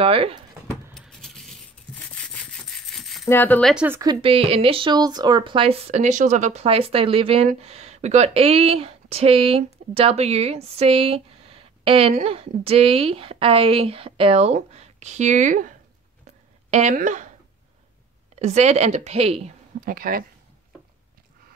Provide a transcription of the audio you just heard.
Go. Now the letters could be initials or a place, initials of a place they live in. We got E, T, W, C, N, D, A, L, Q, M, Z, and a P. Okay.